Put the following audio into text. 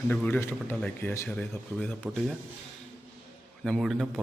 എന്റെ വീഡിയോ ഇഷ്ടപ്പെട്ടാൽ ലൈക്ക് ചെയ്യുക, ഷെയർ ചെയ്യുക, സബ്സ്ക്രൈബ് ചെയ്യുക, സപ്പോർട്ട് ചെയ്യുക. ഞാൻ വീടിന്റെ.